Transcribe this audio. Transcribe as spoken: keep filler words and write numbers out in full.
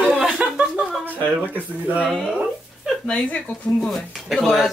잘 먹겠습니다. 나 인생 거 궁금해. 이거 넣어야지.